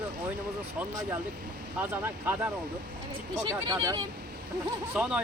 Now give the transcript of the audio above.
Oyunumuzun sonuna geldik. Kazanan Kader oldu. TikToker Evet, teşekkür Kader. ederim. Son.